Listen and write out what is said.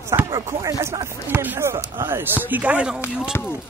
Stop recording. That's not for him. That's for us. He got his own YouTube.